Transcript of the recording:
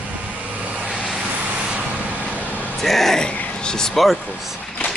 Dang, she sparkles.